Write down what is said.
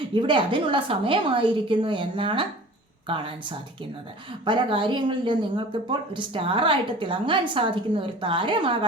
ഇവിടെ അതിനുള്ള സമയമായിരിക്കുന്നു എന്നാണ് കാണാൻ സാധിക്കുന്നത്. പല കാര്യങ്ങളിലും നിങ്ങൾക്കിപ്പോൾ ഒരു സ്റ്റാറായിട്ട് തിളങ്ങാൻ സാധിക്കുന്ന, ഒരു താരമാകാൻ.